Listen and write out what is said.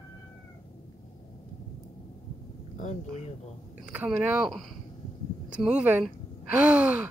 Unbelievable. It's coming out. It's moving.